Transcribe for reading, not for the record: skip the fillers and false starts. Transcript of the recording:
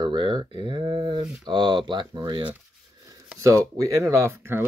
Rare, and oh, Black Maria. So we ended off kind of.